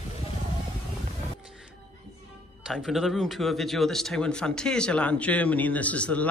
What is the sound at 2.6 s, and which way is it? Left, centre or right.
Speech, centre.